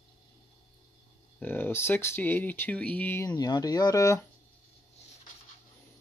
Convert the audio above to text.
So 6082E and yada yada.